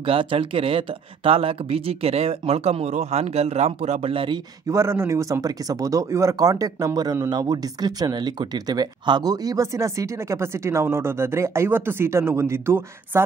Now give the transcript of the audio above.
ಚಳ್ಳಕೆರೆ ತಾಲೂಕ್, ಬಿಜಿಕೆರೆ, ಮೊಳಕಾಲ್ಮೂರು, ಹಾನಗಲ್, ರಾಂಪುರ, ಬಳ್ಳಾರಿ ಇವರನ್ನು ನೀವು ಸಂಪರ್ಕಿಸಬಹುದು. ಇವರ ಕಾಂಟ್ಯಾಕ್ಟ್ ನಂಬರನ್ನು ನಾವು ಡಿಸ್ಕ್ರಿಪ್ಷನ್ ಅಲ್ಲಿ ಕೊಟ್ಟಿರ್ತೇವೆ. ಹಾಗೂ ಈ ಬಸ್ಸಿನ ಸೀಟಿನ ಕೆಪಾಸಿಟಿ ನಾವು ನೋಡೋದಾದ್ರೆ 50 ಸೀಟನ್ನು ಹೊಂದಿದ್ದು.